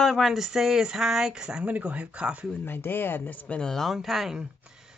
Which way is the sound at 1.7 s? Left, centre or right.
Right.